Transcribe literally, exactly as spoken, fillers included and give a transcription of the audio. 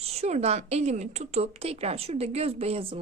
Şuradan elimi tutup tekrar şurada göz beyazımı